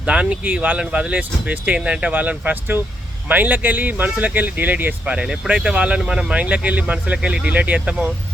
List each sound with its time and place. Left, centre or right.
0.0 s speech: centre